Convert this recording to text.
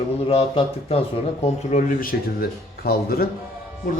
Bunu rahatlattıktan sonra kontrollü bir şekilde kaldırın. Burada